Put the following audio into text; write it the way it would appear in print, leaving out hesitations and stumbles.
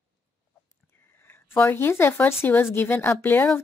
For his efforts, he was given a Player of